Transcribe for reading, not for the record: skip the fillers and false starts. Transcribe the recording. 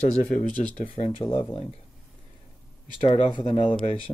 As if it was just differential leveling. You start off with an elevation.